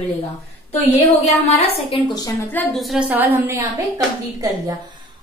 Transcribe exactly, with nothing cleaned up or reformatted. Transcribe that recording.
मिलेगा। तो ये हो गया हमारा सेकंड क्वेश्चन, मतलब दूसरा सवाल हमने यहाँ पे कंप्लीट कर लिया।